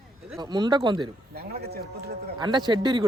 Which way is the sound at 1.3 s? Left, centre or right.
Right.